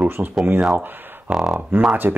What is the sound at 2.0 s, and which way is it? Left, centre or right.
Speech, right.